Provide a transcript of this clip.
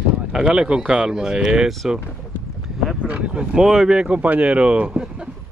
Hágale con calma, eso. Muy bien, compañero.